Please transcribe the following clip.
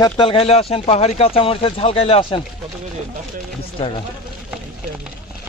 তেল খাইলে আসেন, পাহাড়ি কাঁচামরিচের ঝাল খাইলে আসেন। 20 টাকা।